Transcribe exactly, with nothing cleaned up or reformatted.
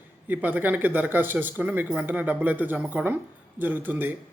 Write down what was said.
ఈ పథకానికి దరఖాస్తు చేసుకుని మీకు వెంటనే డబ్బులు అయితే జమ కావడం జరుగుతుంది.